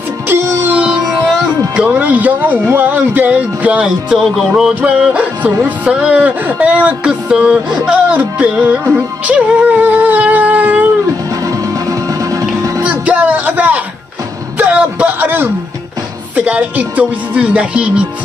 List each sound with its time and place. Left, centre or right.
0.3 s music: right
1.9 s speech: right
3.8 s music: centre
4.5 s speech: centre
5.0 s music: centre
5.6 s speech: centre
8.9 s music: centre
11.4 s music: right
12.8 s music: right
14.6 s a man's voice: right